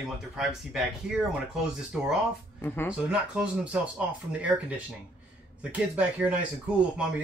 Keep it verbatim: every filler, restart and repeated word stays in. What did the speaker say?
They want their privacy back here. I want to close this door off. Mm-hmm. So they're not closing themselves off from the air conditioning. So the kids back here nice and cool. If mommy